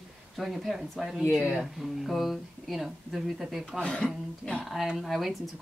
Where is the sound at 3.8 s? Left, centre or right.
Centre.